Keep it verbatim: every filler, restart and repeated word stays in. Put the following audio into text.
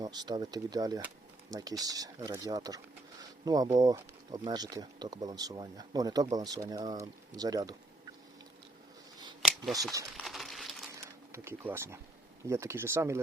Ставити в ідеалі на якийсь радіатор. Ну або обмежити ток балансування. Ну, не ток балансування, а заряду. Досить такі класні. Є такі ж самі.